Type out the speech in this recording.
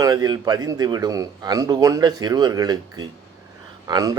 மனதில் பதிந்துவிடும் அன்பு கொண்ட சிறுவர்களுக்கு.